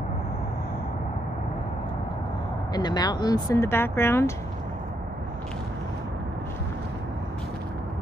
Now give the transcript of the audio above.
And the mountains in the background.